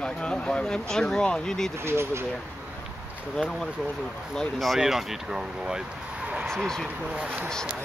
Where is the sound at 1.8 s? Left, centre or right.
Right.